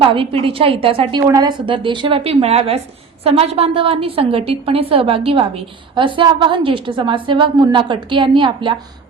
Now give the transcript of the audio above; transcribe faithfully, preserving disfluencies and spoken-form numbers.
भावी पिढीच्या हितासाठी होणाऱ्या सदर देशव्यापी मेळाव्यास समाज बांधवांनी संघटितपणे सहभागी व्हावे, असे आवाहन ज्येष्ठ समाजसेवक मुन्ना कटके यांनी आपल्या.